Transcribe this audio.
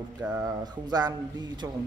Cả không gian đi cho vòng.